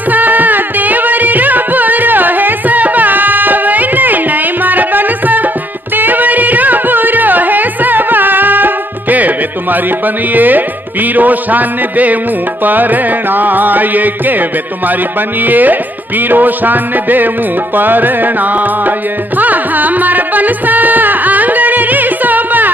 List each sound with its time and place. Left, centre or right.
0.1 s music: right
15.4 s music: right